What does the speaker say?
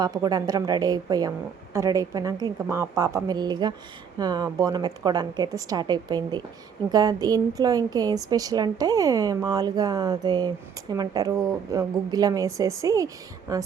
పాప కూడా అందరం రెడీ అయిపోయాము. రెడీ అయిపోయినాక ఇంకా మా పాప మెల్లిగా బోనం ఎత్తుకోవడానికి అయితే స్టార్ట్ అయిపోయింది. ఇంకా దీంట్లో ఇంకా ఏం స్పెషల్ అంటే మామూలుగా అదే ఏమంటారు, గుగ్గిలం వేసేసి.